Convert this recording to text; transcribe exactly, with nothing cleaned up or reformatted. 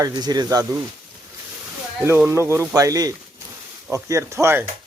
দিছি রে জাদু। এলে অন্য গরু পাইলে অকি আর থয়।